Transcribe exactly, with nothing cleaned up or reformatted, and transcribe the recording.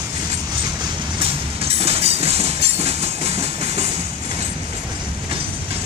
(no speech)